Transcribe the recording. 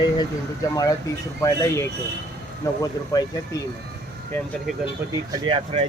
ह्या झेंडूच्या माळा 30 रुपयाला एक आहे, 90 रुपयाच्या तीन आहे. त्यानंतर हे गणपती खाली अथरायचे.